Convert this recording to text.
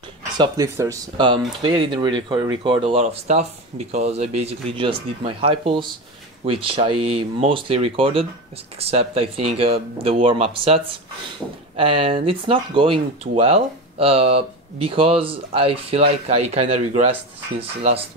Sup lifters, today I didn't really record a lot of stuff because I basically just did my high pulls, which I mostly recorded, except I think the warm-up sets, and it's not going too well because I feel like I kind of regressed since last